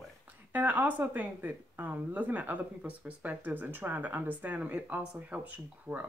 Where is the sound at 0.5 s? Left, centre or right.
Right.